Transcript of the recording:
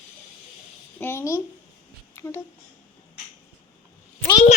ഇനി.